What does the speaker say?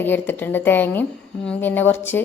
എടുത്തിട്ടുണ്ട്. തേങ്ങയും പിന്നെ കുറച്ച്.